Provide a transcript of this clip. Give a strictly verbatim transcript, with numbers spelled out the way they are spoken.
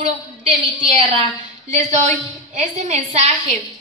De mi tierra. Les doy este mensaje.